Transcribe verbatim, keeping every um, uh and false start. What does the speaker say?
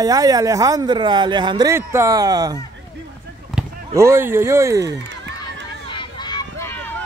Ay, ay, Alejandra, Alejandrita. Uy, uy, uy.